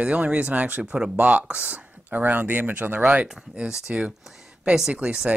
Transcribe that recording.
The only reason I actually put a box around the image on the right is to basically say